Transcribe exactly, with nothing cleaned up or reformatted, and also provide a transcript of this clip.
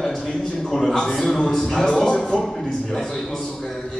Ein Tränchen kullern sehen. Absolut. Wie hast du es empfunden in diesem Jahr? Also ich muss zugeben,